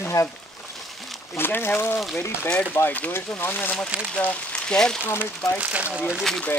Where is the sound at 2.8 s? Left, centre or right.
Left.